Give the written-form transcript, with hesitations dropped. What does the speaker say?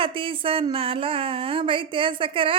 ती सणाला, बाई त्या.